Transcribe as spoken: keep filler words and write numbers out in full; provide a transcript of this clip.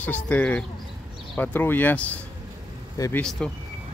Este, patrullas he visto.